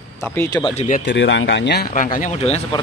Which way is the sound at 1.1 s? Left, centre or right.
Left.